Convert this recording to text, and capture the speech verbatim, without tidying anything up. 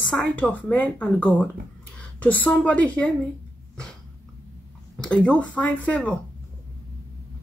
Sight of men and God. To somebody hear me, and you'll find favor.